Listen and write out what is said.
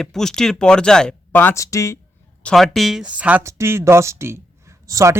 পুষ্টির পর্যায় 5টি, 6টি, 7টি, 10টি। সঠিক।